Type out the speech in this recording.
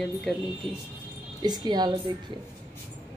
भी करनी थी। इसकी हालत देखिए।